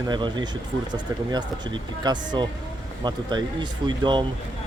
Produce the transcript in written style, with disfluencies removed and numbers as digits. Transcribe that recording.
Najważniejszy twórca z tego miasta, czyli Picasso, ma tutaj i swój dom,